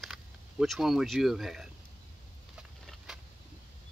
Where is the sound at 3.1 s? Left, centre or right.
Centre.